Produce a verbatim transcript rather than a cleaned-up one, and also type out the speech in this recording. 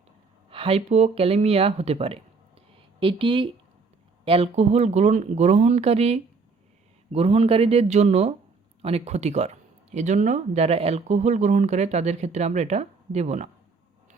Hypokalemia হতে পারে। এটি অ্যালকোহল গ্রহণ গ্রহণকারী গ্রহণকারীদের জন্য অনেক ক্ষতিকর। এজন্য যারা অ্যালকোহল গ্রহণ করে তাদের ক্ষেত্রে আমরা এটা দেব না।